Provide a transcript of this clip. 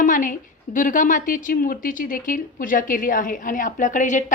प्रमाणे दुर्गा मातेची मूर्तीची देखील पूजा केली आहे आणि आपल्याकडे जे.